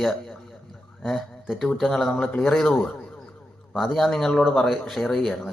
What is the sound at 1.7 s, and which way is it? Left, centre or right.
Speech, centre.